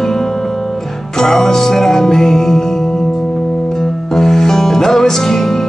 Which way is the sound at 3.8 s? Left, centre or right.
Centre.